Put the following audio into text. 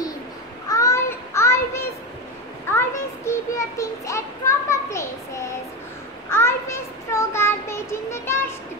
Always keep your things at proper places. Always throw garbage in the dustbin.